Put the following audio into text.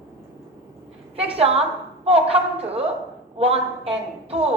섹션 4 카운트 1 and 2.